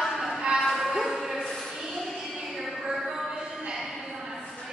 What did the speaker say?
In the past, the boys would have seen in your peripheral vision that he was on a string.